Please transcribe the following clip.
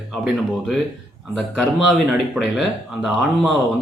அப்படின்னும் போது அந்த கர்மாவின் அடிப்படையில் அந்த ஆன்மாவை வந்து